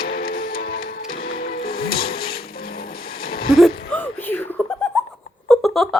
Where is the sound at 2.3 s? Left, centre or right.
Left.